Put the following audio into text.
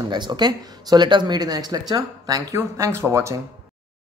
Guys. Okay, so let us meet in the next lecture. Thank you. Thanks for watching.